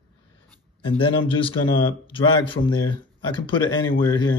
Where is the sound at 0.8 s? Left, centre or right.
Left.